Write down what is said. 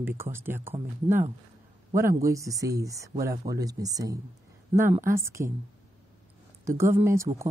Because they are coming. Now, what I'm going to say is what I've always been saying. Now I'm asking, the government will come.